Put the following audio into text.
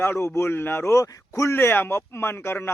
ગાળો બોલનારો, ખુલ્લેઆમ અપમાન કરનાર.